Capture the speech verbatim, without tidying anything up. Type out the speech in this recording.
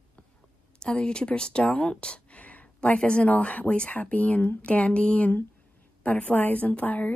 Other YouTubers don't. Life isn't always happy and dandy and butterflies and flowers.